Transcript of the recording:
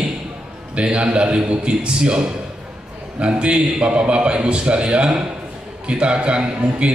Dengan dari Bukit Sion. Nanti bapak-bapak ibu sekalian, kita akan mungkin.